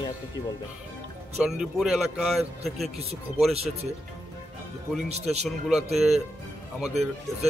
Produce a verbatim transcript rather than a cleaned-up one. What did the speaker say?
আপনি কি বলবেন? চণ্ডীপুর এলাকায় থেকে কিছু খবর এসেছে যে পোলিং স্টেশনগুলোতে আমাদের।